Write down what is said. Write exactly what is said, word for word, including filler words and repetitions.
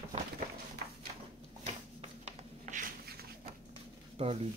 Pas les